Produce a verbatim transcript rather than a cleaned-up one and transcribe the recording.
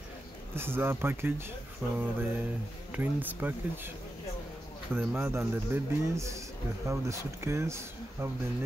This is our package for the twins package for the mother and the babies. We have the suitcase, have the.